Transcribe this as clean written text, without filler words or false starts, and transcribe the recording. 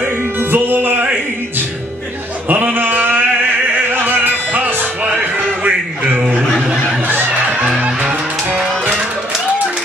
The light on a night that passed by her windows.